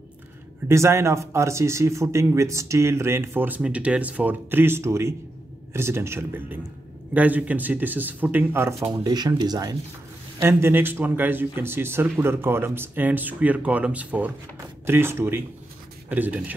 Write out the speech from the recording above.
Design of RCC footing with steel reinforcement details for 3-story residential building. Guys, you can see this is footing or foundation design. And the next one, guys, you can see circular columns and square columns for 3-story residential.